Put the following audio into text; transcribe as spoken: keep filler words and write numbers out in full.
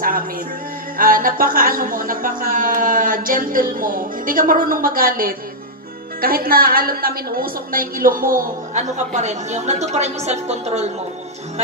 Sa amin. Ah, napaka ano mo, napaka gentle mo. Hindi ka marunong magalit. Kahit na alam namin uusok na yung ilong mo, ano ka pa rin, yung nandun pa rin yung self-control mo.